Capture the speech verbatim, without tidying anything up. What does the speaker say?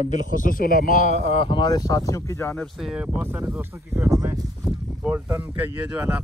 बिलखुसूस उलमा हमारे साथियों की जानिब से, बहुत सारे दोस्तों की हमें बोल्टन का ये जो इलाका।